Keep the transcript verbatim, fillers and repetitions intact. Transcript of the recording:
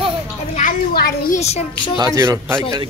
طب العلو على هي شربت شوي. هاتي له. هاي.